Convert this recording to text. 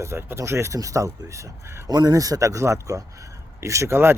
Сказати, тому що я з цим сталкуюся. У мене не все так гладко. І в шоколаді.